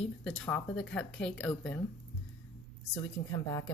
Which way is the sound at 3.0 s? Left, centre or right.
Centre.